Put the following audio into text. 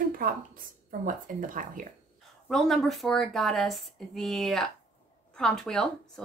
Prompts from what's in the pile here. Roll number 4 got us the prompt wheel. So